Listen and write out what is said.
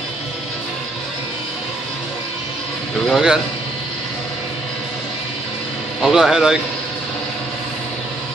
Here we go again. I've got a headache.